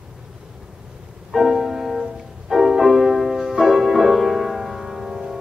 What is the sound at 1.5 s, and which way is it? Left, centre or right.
Music, centre.